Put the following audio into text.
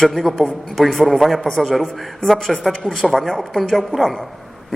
Uprzedniego poinformowania pasażerów zaprzestać kursowania od poniedziałku rana.